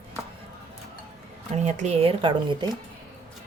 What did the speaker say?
आणि ह्यातली एअर काढून घेते.